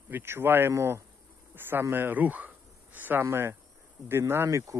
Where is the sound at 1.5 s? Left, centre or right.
Right.